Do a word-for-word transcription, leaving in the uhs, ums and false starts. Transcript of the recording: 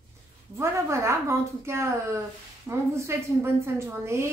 Voilà, voilà. Bon, en tout cas, euh, on vous souhaite une bonne fin de journée.